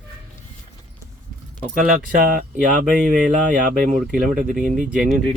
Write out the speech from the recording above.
1,50,053 kilometre తిరిగింది. Genuine.